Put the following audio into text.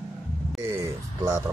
Oke, setelah.